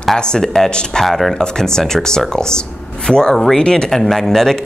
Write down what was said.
acid-etched pattern of concentric circles. For irradiant and magnetic